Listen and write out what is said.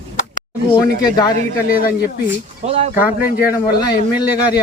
ఓనికే దారి గిట్ట లేదని చెప్పి కంప్లైంట్ చేయడం వలన ఎమ్మెల్యే గారి.